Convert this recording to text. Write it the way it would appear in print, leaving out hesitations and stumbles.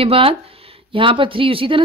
बाद यहाँ पर 3 उसी तरह।